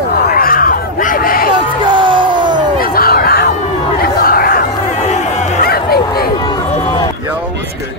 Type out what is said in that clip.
Let's go! Yo, what's good,